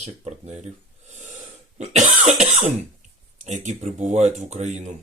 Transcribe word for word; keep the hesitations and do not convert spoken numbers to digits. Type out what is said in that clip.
Партнерів, які прибувають в Україну.